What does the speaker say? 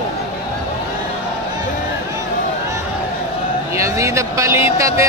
يزيد پليت تي.